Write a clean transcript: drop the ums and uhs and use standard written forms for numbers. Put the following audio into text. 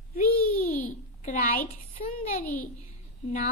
Wee! Cried Sundari. Now